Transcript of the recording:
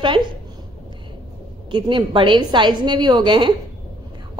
Friends, कितने बड़े size में भी हो गए हैं।